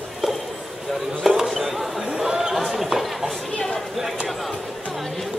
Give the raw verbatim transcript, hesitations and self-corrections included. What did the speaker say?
足みたい。足。